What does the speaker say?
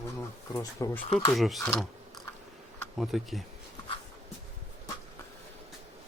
Воно просто ось тут уже все. О, отакі.